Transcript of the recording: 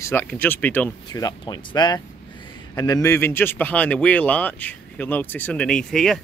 So that can just be done through that point there. And then moving just behind the wheel arch, you'll notice underneath here,